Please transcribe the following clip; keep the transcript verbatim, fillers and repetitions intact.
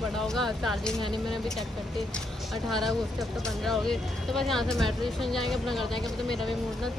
पड़ा होगा, चार्जिंग है नहीं, मैंने अभी चेक करती अठारह, उसके अब तो पंद्रह हो गए। तो बस यहाँ से मेट्रो स्टेशन जाएंगे, अपना घर जाएंगे। तो मेरा भी मूड ना।